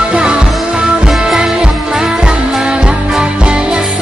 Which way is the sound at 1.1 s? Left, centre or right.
Centre.